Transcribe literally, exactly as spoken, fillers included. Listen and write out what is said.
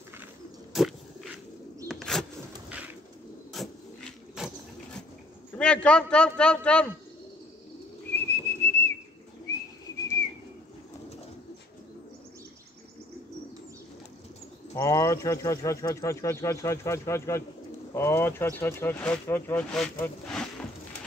Come here, come, come, come, come. Chodź, chodź, chodź, chodź, chodź, chodź, chodź, chodź, chodź, chodź, chodź, chodź. Chodź, chodź, chodź, chodź, chodź, chodź, chodź, chodź, chodź.